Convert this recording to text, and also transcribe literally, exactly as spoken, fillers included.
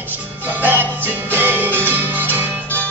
My back today.